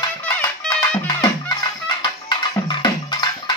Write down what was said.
(no speech)